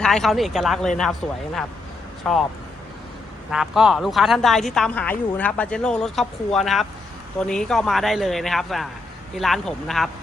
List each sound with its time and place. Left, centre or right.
0.0 s a woman's voice: centre
2.2 s a woman's voice: centre
3.5 s a woman's voice: centre